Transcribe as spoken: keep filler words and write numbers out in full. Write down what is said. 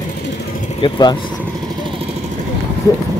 Oke, Bos.